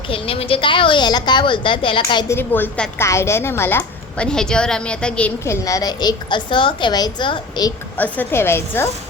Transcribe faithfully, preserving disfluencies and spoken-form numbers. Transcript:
खेळणे म्हणजे काय हो, याला काय बोलतात, याला काहीतरी बोलतात, काय आयडिया नाही मला. पण ह्याच्यावर आम्ही आता गेम खेळणार आहे. एक असं ठेवायचं, एक असं ठेवायचं.